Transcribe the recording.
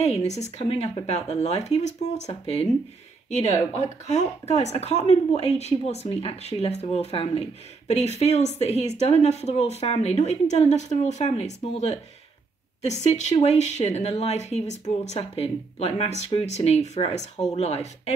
This is coming up about the life he was brought up in. You know, I can't remember what age he was when he actually left the royal family, but he feels that he's done enough for the royal family, not even done enough for the royal family. It's more that the situation and the life he was brought up in, like mass scrutiny throughout his whole life.